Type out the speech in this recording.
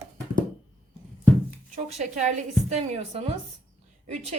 Çok şekerli istemiyorsanız 3'e